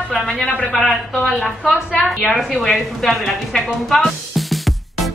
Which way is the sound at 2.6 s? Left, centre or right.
Centre.